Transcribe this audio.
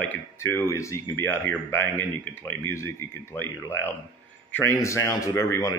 Like it too is you can be out here banging, you can play music, you can play your loud train sounds, whatever you want to.